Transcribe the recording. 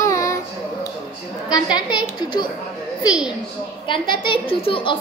Cantante Chuchu fin. Cantante Chuchu.